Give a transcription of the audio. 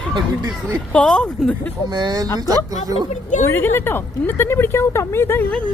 പോകുന്നു. ഒഴുകലട്ടോ, ഇന്നെ തന്നെ പിടിക്കാവൂട്ടോ. അമ്മ ഇതാ ഇവൻ.